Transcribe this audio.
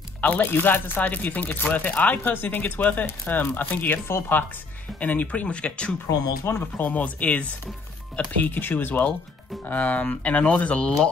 I'll let you guys decide if you think it's worth it. I personally think it's worth it. I think you get 4 packs and then you pretty much get 2 promos. One of the promos is a Pikachu as well. And I know there's a lot